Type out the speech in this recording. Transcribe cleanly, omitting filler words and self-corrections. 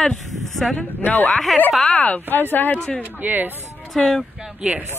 Had 7? No, I had 5. Oh, so I had 2. Yes. 2. Yes.